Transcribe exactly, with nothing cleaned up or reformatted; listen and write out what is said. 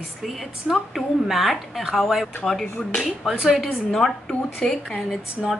It's not too matte how I thought it would be. Also, it is not too thick and it's not